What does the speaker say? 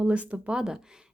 Листопада.